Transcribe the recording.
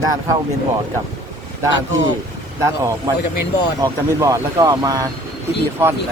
ด้านเข้าเมนบอร์ดกับด้านที่ด้านออกมา ออกจากเมนบอร์ด ออกจากเมนบอร์ดแล้วก็มาที่ T-con.